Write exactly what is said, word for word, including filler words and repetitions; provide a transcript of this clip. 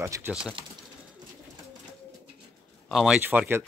Açıkçası. Ama hiç fark et.